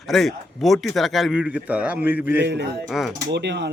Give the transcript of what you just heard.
అరే బోటి తలకాయలు వీడికి ఇస్తారా మీరు? బోటి.